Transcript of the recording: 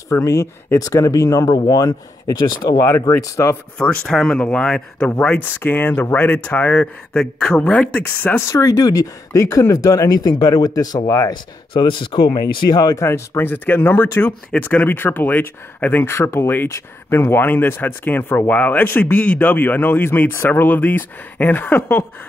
For me, it's going to be number one. It's just a lot of great stuff. First time in the line, the right scan, the right attire, the correct accessory. Dude, they couldn't have done anything better with this Elias. So this is cool, man. You see how it kind of just brings it together. Number two, it's going to be Triple H. I think Triple H been wanting this head scan for a while. Actually, BEW, I know he's made several of these, and